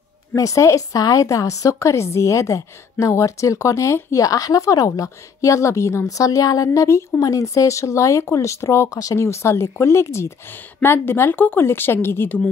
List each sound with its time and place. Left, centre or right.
0.4 s a woman's voice: left
10.5 s a woman's voice: left